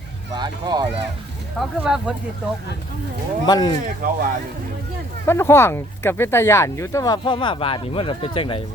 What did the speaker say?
หวานข้อแล้ว เขาคือว่าฝนสิตก มัน เขาว่าอยู่ มันฮ้องก็เป็นตาย้านอยู่ แต่ว่าพอมาบาดนี้มันเป็นจั่งใด